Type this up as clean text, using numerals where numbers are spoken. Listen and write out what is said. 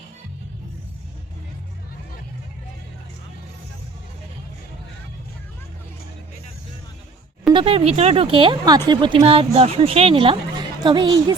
মণ্ডপের ভিতরে ঢুকে মাতৃ প্রতিমার দর্শন সেরে নিলাম। তবে এই যে